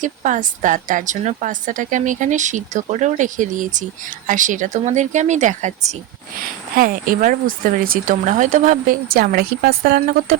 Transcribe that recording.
Pasta, তার জন্য পাস্তাটাকে আমি এখানে সিদ্ধ করেও রেখে দিয়েছি, আর সেটা তোমাদেরকে আমি দেখাচ্ছি। হ্যাঁ, এবার বুঝতে পেরেছি, তোমরা হয়তো ভাববে যে আমরা কি পাস্তা রান্না করতে